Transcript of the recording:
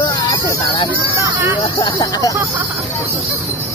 Setanan.